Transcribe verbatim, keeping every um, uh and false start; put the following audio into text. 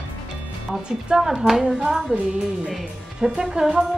아, 직장을 다니는 사람들이 네. 재테크를 하고.